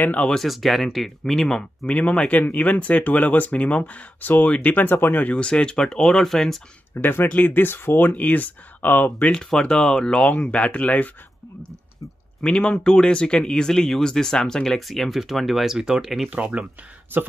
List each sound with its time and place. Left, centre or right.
0.0 s speech: left
0.3 s speech: centre
2.0 s speech: centre
7.0 s speech: left
9.3 s speech: centre
12.4 s speech: centre
16.3 s speech: centre
17.1 s speech: right